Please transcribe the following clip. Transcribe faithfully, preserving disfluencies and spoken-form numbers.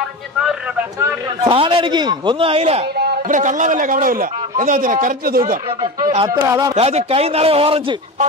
സാധനം എടുക്കി, ഒന്നും ആയില്ല. ഇവിടെ കള്ളമല്ല കപടമില്ല. എന്താ വെച്ചാ കറക്റ്റ് തൂക്കം അത്ര. അതാണ് രാജ കൈ നിറയെ ഓറഞ്ച്.